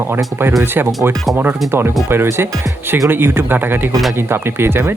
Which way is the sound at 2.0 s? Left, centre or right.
Right.